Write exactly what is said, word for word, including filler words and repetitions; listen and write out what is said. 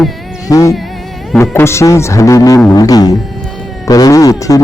ही नकोशी झालेली मुलगी परळी येथील.